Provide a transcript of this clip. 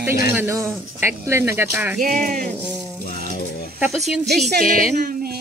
Ito yung ano, eggplant na gata. Yes. Oo. Wow. Tapos yung chicken. Namin.